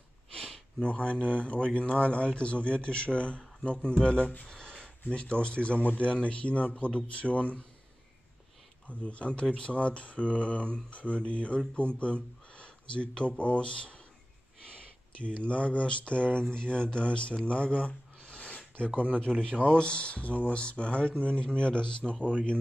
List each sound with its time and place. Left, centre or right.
0.8 s speech: left
4.5 s speech: centre
8.8 s speech: left
15.1 s speech: left
18.9 s speech: right
19.6 s speech: left